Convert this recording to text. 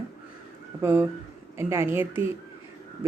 അപ്പോൾ എന്റെ അനിയത്തി.